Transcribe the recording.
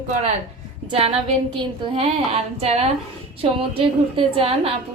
করার জানাবেন কিন্তু, হ্যাঁ। আর যারা সমুদ্রে ঘুরতে যান আপু।